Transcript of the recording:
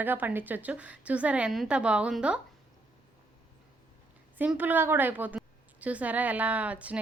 పండించవచ్చు. చూసారా ఎంత బాగుందో, సింపుల్గా కూడా అయిపోతుంది. చూసారా ఎలా వచ్చినాయి.